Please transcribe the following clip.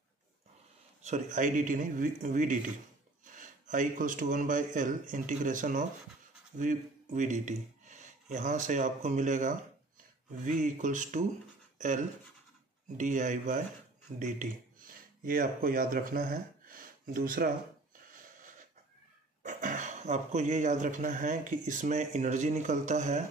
Sorry, I dt नहीं, V dt। I equals to 1 by L integration of V dt। यहाँ से आपको मिलेगा V equals to L di by dt। ये आपको याद रखना है। दूसरा, आपको ये याद रखना है कि इसमें एनर्जी निकलता है।